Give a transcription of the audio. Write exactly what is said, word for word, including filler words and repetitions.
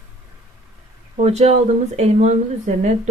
Ocağa aldığımız elmalarımız üzerine.